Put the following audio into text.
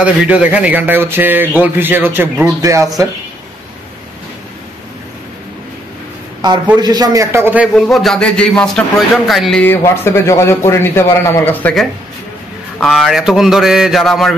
Video দেখেন, এখানটায় হচ্ছে গোল্ডফিশের হচ্ছে ব্রুড দেওয়া আছে। আর পরিশেষে আমি একটা কথাই বলবো, যাদের যেই মাছটা প্রয়োজন কাইন্ডলি হোয়াটসঅ্যাপে যোগাযোগ করে নিতে পারেন আমার কাছ থেকে। আর এতক্ষণ ধরে যারা আমার